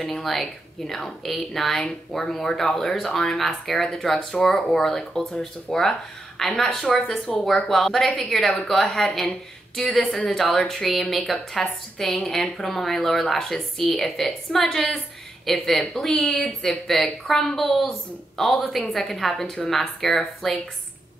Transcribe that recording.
Spending like, you know, $8, $9 or more dollars on a mascara at the drugstore or like Ulta or Sephora. I'm not sure if this will work well, but I figured I would go ahead and do this in the Dollar Tree makeup test thing and put them on my lower lashes, see if it smudges, if it bleeds, if it crumbles, all the things that can happen to a mascara, flakes.